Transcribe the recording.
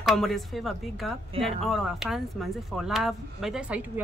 Comrades Favor, big up. Then all our fans, manze, for love. By the side we